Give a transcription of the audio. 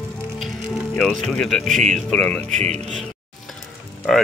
Yeah, let's go get that cheese, put on that cheese. Alright.